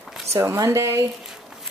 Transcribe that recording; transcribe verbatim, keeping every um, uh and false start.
So Monday,